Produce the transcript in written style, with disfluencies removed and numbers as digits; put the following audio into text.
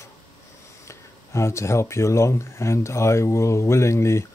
to help you along, and I will willingly